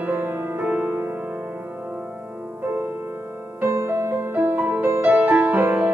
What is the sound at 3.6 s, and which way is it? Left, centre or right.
Music, right.